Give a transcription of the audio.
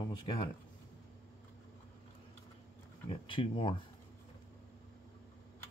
Almost got it. We got two more.